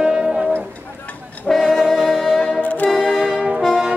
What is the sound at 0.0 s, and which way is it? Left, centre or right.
Music, centre.